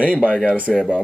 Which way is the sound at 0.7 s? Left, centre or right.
Centre.